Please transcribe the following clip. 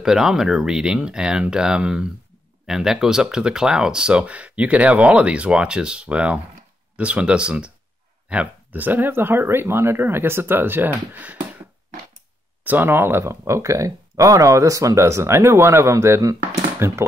Pedometer reading, and that goes up to the clouds. So you could have all of these watches. Well, this one doesn't have, does that have the heart rate monitor? I guess it does, yeah. It's on all of them. Okay. Oh, no, this one doesn't. I knew one of them didn't. Been